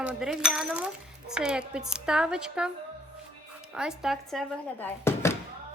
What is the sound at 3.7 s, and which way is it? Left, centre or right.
A woman's voice, centre.